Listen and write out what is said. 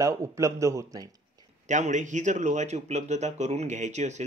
उपलब्ध होत नाही. त्यामुळे ही जर लोहाची उपलब्धता करून घ्यायची असेल.